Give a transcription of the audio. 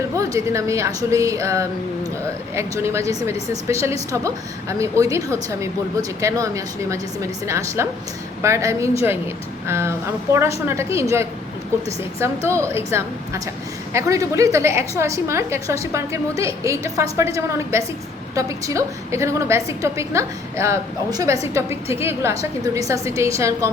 ফেলবো যেদিন আমি আসলেই একজন emergency medicine specialist হব, আমি ওই দিন হচ্ছে আমি বলবো যে কেন আমি আসলে emergency মেডিসিনে Aslam. But I am enjoying it. আমার পড়াশোনাটাকে এনজয় করতেছি। এক্সাম তো এক্সাম। আচ্ছা, এখন একটু বলি তাহলে 180 মার্ক, 180 মার্কের মধ্যে এইটা ফার্স্ট পার্টে যেমন অনেক বেসিক টপিক ছিল, এখানে কোনো বেসিক টপিক না, অবশ্যই বেসিক টপিক থেকে এগুলো আসা, কিন্তু রিসাসিটেশন।